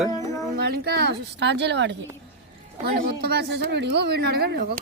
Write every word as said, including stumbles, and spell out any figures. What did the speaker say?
వాళ్ళు ఇంకా స్టార్ట్ చేయలే వాడికి. వాళ్ళు కొత్త బ్యాచ్ చేశారు. వీడు ఇగో వీడిని అడగండి.